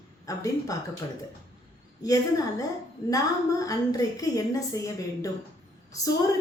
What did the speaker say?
அப்படின்னு பார்க்கப்படுது. எதனால நாம அன்றைக்கு என்ன செய்ய வேண்டும்? சோறு.